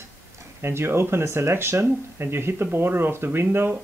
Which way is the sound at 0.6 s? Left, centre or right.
Right.